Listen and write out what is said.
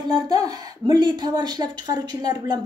Milliy tovar ishlab chiqaruvchilar bilan.